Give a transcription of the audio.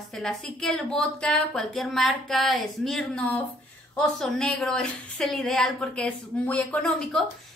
Así que el vodka, cualquier marca, Smirnoff, Oso Negro es el ideal porque es muy económico.